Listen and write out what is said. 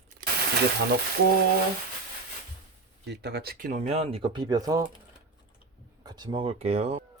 이제 다 넣고 이따가 치킨 오면 이거 비벼서 같이 먹을게요.